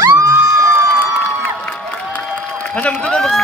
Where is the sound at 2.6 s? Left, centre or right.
Left.